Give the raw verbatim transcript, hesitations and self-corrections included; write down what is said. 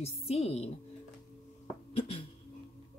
Seen.